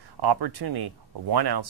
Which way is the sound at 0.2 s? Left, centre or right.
Right.